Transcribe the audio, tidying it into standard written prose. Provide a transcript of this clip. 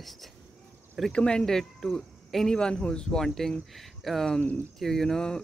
Recommend it to anyone who's wanting to, you know,